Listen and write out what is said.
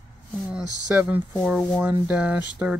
741-30.